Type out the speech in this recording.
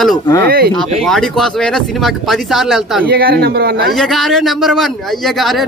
ఆ బాడీ కోసమైనా సినిమాకి 10 సార్లు వెళ్తాను. అయ్యగారే నెంబర్ 1, అయ్యగారే నెంబర్ 1, అయ్యగారే.